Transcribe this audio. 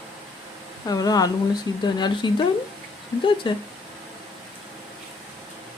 আমি বললাম আলু মনে সিদ্ধ হয়নি। আলু সিদ্ধ হয়নি? সিদ্ধ হয়েছে?